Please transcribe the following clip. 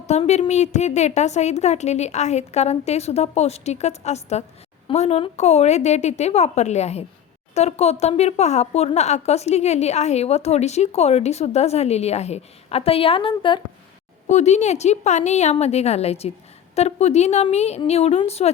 कोथिंबीर मी इथे देठासहित घातलेली आहेत, कारण ते सुद्धा पौष्टिकच असतात, म्हणून कोवळे देठ इथे वापरले आहेत. तर कोथिंबीर पहा पूर्ण आकसली गेली आहे व थोडीशी कोरडीसुद्धा झालेली आहे. आता यानंतर पुदिन्याची पाने यामध्ये घालायची. तर पुदिना मी निवडून स्वच्छ.